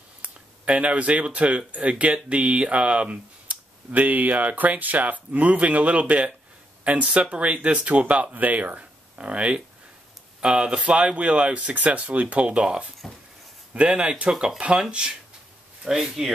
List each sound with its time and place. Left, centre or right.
0.2 s speech: right